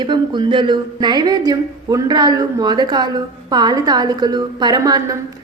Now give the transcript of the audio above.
దీపం కుందలు, నైవేద్యం ఉండ్రాళ్ళు, మోదకాలు, పాలి తాలికలు, పరమాన్నం.